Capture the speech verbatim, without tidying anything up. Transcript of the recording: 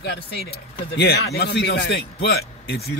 Gotta say that, 'cause if not, they're gonna Yeah, my feet don't be like, stink. But if you